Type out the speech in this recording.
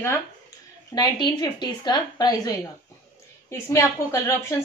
1950 इसका प्राइस होएगा। इसमें आपको कलर ऑप्शन।